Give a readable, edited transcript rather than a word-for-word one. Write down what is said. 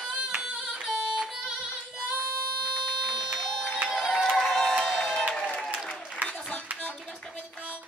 皆さん、明けましておめでとう。